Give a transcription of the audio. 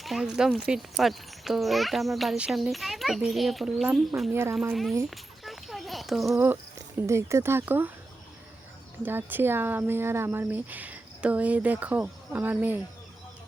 একদম ফিটফাট। তো এটা আমার বাড়ির সামনে, তো বেরিয়ে পড়লাম আমি আর আমার মেয়ে। তো দেখতে থাকো, যাচ্ছি আমি আর আমার মেয়ে। তো এই দেখো আমার মেয়ে।